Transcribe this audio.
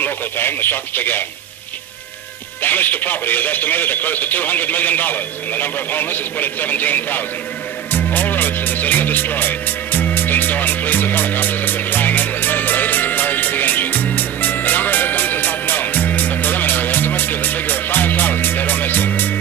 Local time, the shocks began. Damage to property is estimated at close to $200 million, and the number of homeless is put at 17,000. All roads to the city are destroyed. Since dawn, fleets of helicopters have been flying in with medical aid and supplies for the injured. The number of victims is not known, but preliminary estimates give the figure of 5,000 dead or missing.